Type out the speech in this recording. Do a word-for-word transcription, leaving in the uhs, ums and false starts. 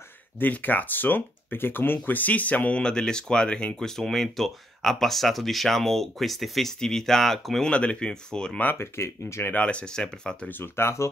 del cazzo, perché comunque sì, siamo una delle squadre che in questo momento ha passato, diciamo, queste festività come una delle più in forma, perché in generale si è sempre fatto risultato.